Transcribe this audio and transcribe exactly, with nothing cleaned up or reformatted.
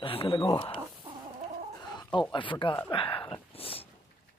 I'm gonna go. Oh, I forgot.